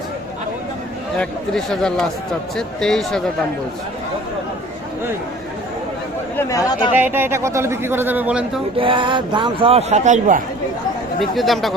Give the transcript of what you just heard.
31,000 last চাচ্ছে, 23,000 দাম বলছে। আর এটা এটা এটা কত হলে বিক্রি করা যাবে বলেন তো? এটা দাম চাওয়া 27 বা। বিক্রির দামটা?